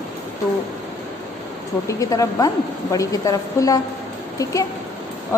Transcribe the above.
तो छोटी की तरफ बंद, बड़ी की तरफ खुला, ठीक है। और